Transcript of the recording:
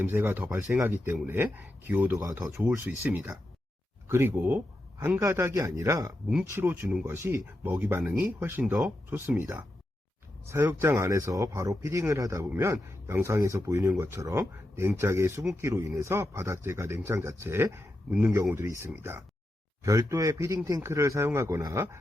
냄새가 더 발생하기 때문에 기호도가 더 좋을 수 있습니다. 그리고 한 가닥이 아니라 뭉치로 주는 것이 먹이 반응이 훨씬 더 좋습니다. 사육장 안에서 바로 피딩을 하다 보면 영상에서 보이는 것처럼 냉장의 수분기로 인해서 바닥재가 냉장 자체에 묻는 경우들이 있습니다. 별도의 피딩 탱크를 사용하거나